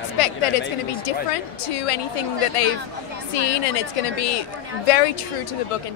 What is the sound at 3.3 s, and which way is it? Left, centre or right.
A woman's voice, left.